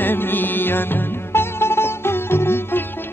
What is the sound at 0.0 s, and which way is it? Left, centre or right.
Music, left.